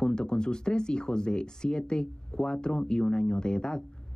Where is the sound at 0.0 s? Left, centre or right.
Left.